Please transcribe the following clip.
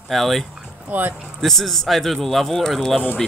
Allie. What? This is either the level or the level